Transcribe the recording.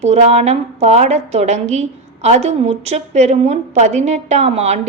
புராணம் பாடத் தொடங்கி அது முற்றப் பெறுமுன் 18ஆம்.